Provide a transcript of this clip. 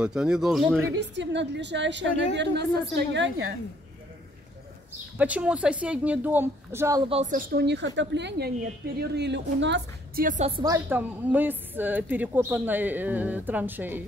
Они должны... Ну, привести в надлежащее, наверное, состояние. Почему соседний дом жаловался, что у них отопления нет, перерыли у нас, те с асфальтом, мы с перекопанной траншеей.